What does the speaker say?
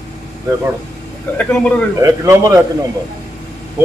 Record. ଏକ number ରହିବ। ଏକ ନମ୍ବର, ଏକ ନମ୍ବର।